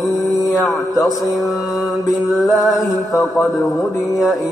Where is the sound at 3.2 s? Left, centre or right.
Left.